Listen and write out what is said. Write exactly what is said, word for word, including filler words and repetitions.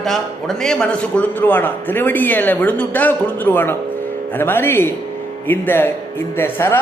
உடனே மனசு குளிர்ந்துருவானாம். திருவடியில விழுந்துட்டா குளிர்ந்துருவானாம். அந்த மாதிரி இந்த இந்த சரா.